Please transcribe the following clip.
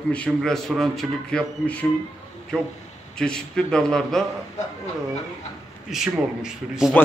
Yapmışım, restorançılık yapmışım. Çok çeşitli dallarda işim olmuştur. Bu.